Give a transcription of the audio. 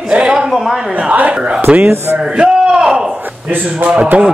You're talking about mine right now. Please? No! This is what I don't.